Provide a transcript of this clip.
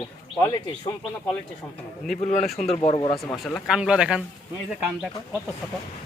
Quality সম্পূর্ণ, quality সম্পূর্ণ। নিপুলগুলো অনেক সুন্দর বড় বড় আছে মাশাআল্লাহ। কানগুলো দেখান। এই যে কান দেখো কত ছোট।